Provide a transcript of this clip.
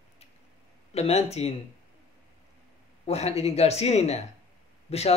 Dhammaantiin waxaan idin gaadhsiinaynaa.